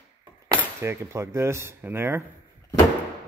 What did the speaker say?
Okay, I can plug this in there.